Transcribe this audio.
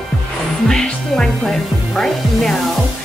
Smash the like button right now.